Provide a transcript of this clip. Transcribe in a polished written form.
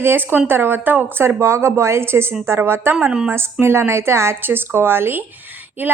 ఇది వేసుకున్న తర్వాత ఒకసారి బాగా బాయిల్ చేసిన తర్వాత మనం మస్క్ మిలాన్ అయితే యాడ్ చేసుకోవాలి. ఇలా.